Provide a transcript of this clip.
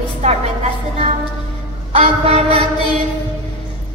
We start my lesson now. Affirmative.